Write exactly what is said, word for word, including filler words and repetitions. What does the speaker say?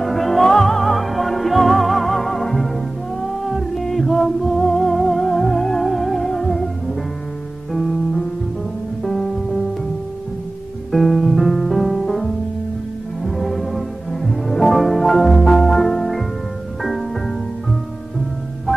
De lach van jou, de regenboog.